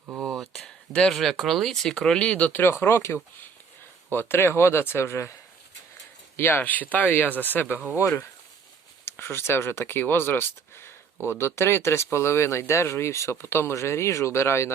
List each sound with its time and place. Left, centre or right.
0.2 s speech: centre; by 5.3 s left
6.3 s speech: left